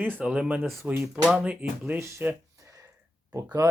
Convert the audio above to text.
Але в мене свої плани і ближче поки.